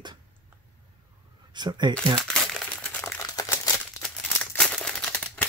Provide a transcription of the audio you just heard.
7, 8, yeah.